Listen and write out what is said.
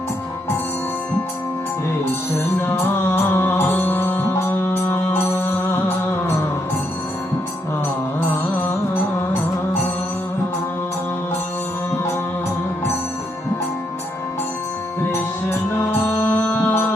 Krishna. Krishna.